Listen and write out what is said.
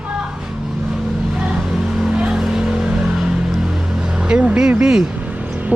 MBB.